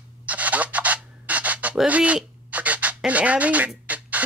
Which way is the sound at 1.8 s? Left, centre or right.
Right.